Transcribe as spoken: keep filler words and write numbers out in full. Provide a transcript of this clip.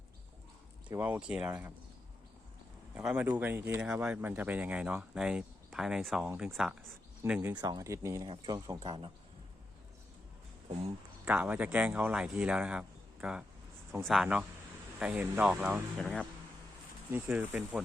ถือว่าโอเคแล้วนะครับ เดี๋ยวค่อยมาดูกันอีกทีนะครับ ว่ามันจะเป็นยังไงเนาะในภายในสองถึงสามหนึ่งถึงสองอาทิตย์นี้นะครับ ช่วงสงกรานต์เนาะ ผมกะว่าจะแกล้งเขาหลายทีแล้วนะครับ ก็สงสารเนาะแต่เห็นดอกแล้วเห็นไหมครับ นี่คือเป็นผล